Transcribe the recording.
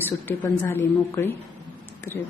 सुट्टी पण झाली मोकळी. तर.